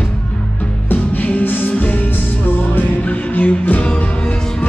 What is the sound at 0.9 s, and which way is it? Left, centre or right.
Music, left.